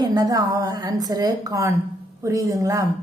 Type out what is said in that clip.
என்னதான் ஆன்சரு? கான். புரியுதுங்களா?